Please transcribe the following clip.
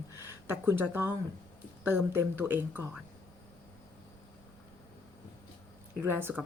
แต่คุณจะต้องเติมเต็มตัวเองก่อน ดูแลสุข